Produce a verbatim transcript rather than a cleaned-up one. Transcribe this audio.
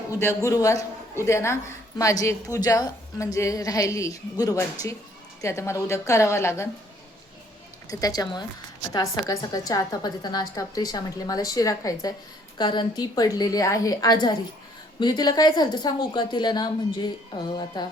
उद्या गुरुवार, उद्या ना माझी एक पूजा म्हणजे राहिली गुरुवारची, ती आता मला उद्या करावं लागन. तर त्याच्यामुळे आता आज सकाळ सकाळ चहा चपातीचा नाश्ता. प्रिशा म्हटले मला शिरा खायचा आहे, कारण ती पडलेली आहे आजारी. म्हणजे तिला काय झालं तर सांगू का, तिला ना म्हणजे अं, आता.